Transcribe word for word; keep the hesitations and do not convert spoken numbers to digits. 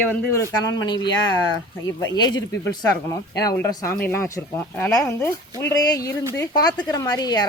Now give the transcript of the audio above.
வந்து ஒரு கணவன் மனைவியாக ஏஜ்டு பீப்புள்ஸாக இருக்கணும். ஏன்னா உள்ள சாமியெல்லாம் வச்சுருக்கோம். அதனால் வந்து உள்ளேயே இருந்து பார்த்துக்கிற மாதிரி.